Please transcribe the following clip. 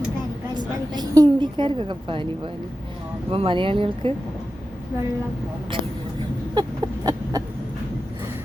ഹിന്ദിക്കാർക്കൊക്കെ പാനി പാനി. അപ്പം മലയാളികൾക്ക് വെള്ളം.